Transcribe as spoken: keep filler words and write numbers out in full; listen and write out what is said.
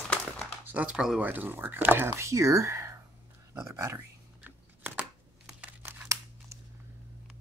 So that's probably why it doesn't work. I have here another battery.